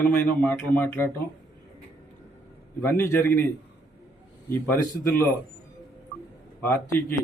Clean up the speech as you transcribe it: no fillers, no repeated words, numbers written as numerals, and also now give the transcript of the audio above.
మాటలు మాట్లాడటం ఇవన్నీ జరిగినాయి. ఈ పరిస్థితుల్లో పార్టీకి.